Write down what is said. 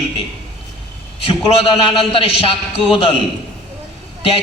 ते शुक्लोदनानंतर शाक्योदन. त्या.